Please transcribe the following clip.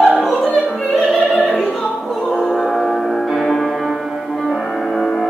Notre d'amour.